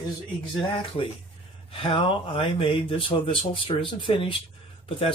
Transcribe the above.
Is exactly how I made this. This holster isn't finished, but that's